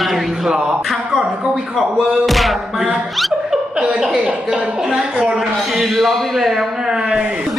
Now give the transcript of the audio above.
วิเคราะห์ ครั้งก่อนก็วิเคราะห์เวอร์วังมาก เกินเหตุเกินหน้าเกิ คนมันอินรอบที่แล้วไง